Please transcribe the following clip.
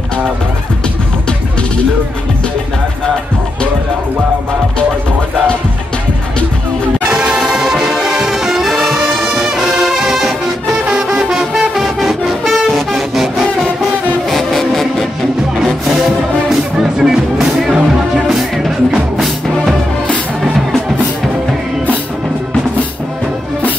You look and you say nah, nah, but after a while my boys gonna die.